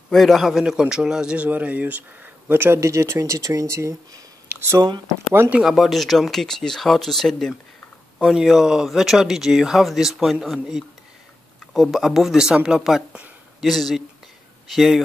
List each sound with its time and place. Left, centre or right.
0.1 s a man's voice: centre; by 5.5 s right
5.7 s speech: centre
8.2 s speech: centre